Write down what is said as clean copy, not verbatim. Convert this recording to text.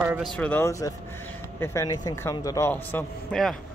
Harvest for those if anything comes at all. So yeah.